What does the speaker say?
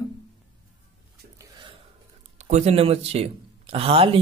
Question number 6, hall.